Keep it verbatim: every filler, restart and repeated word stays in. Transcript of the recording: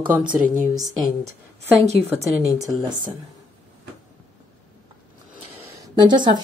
Welcome to the news and thank you for tuning in to listen. Now just have